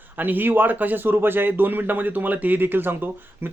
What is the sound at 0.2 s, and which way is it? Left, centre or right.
A man's voice, right.